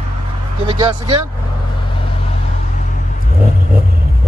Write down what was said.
Give it gas again.